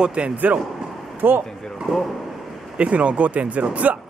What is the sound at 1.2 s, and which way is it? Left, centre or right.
Speech, right.